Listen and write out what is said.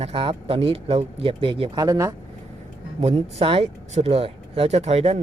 นะครับ ตอนนี้เราเหยียบเบรกเหยียบคลัตช์แล้วนะ หมุนซ้ายสุดเลย เราจะถอยด้าน